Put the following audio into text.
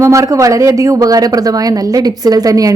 അമ്മമാർക്ക് വളരെയധികം ഉപകാരപ്രദമായ നല്ല ടിപ്സുകൾ തന്നെയാണ്.